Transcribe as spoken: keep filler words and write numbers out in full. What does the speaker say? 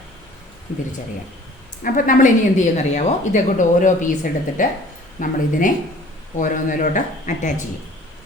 തിരിച്ചറിയാം. അപ്പം നമ്മൾ ഇനി എന്ത് ചെയ്യുമെന്നറിയാവോ? ഇതേക്കൂട്ട് ഓരോ പീസ് എടുത്തിട്ട് നമ്മളിതിനെ ഓരോന്നിലോട്ട് അറ്റാച്ച് ചെയ്യും.